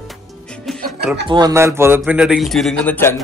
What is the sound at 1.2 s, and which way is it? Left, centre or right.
A man's voice, centre.